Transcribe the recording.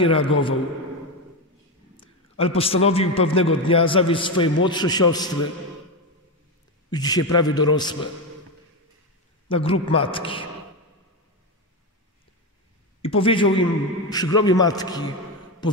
Nie reagował, ale postanowił pewnego dnia zawieźć swoje młodsze siostry, już dzisiaj prawie dorosłe, na grób matki. I powiedział im przy grobie matki: